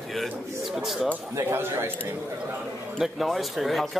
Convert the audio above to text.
Good. It's good stuff. Nick, how's your ice cream? Nick, no ice cream. How come?